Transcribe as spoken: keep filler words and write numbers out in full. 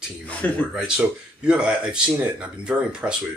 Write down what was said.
Team on board, right? So you have, I, I've seen it and I've been very impressed with it.